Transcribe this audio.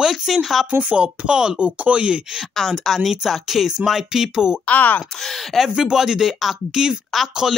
Wetin happen for Paul Okoye and Anita case, my people? Everybody they give accolade.